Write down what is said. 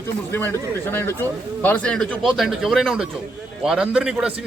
ముస్లిం అయి ఉండొచ్చు, క్రిస్టియన్ అయి ఉండొచ్చు, పారసీ అయి ఉండొచ్చు, బౌద్ధ అయి ఉండొచ్చు, ఎవరైనా ఉండొచ్చు. వారందరినీ కూడా.